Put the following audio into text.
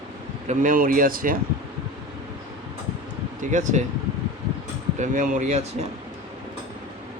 একটা মেমোরি আছে, ঠিক আছে, একটা মেমোরি আছে।